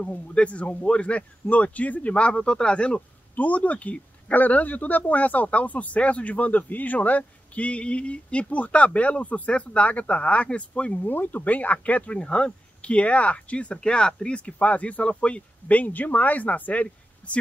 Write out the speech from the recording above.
Desses rumores, né? Notícia de Marvel, eu tô trazendo tudo aqui. Galera, antes de tudo é bom ressaltar o sucesso de WandaVision, né? E por tabela, o sucesso da Agatha Harkness foi muito bem. A Kathryn Hahn, que é a artista, que é a atriz que faz isso, ela foi bem demais na série. Se